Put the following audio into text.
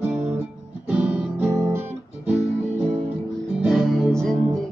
ऐ।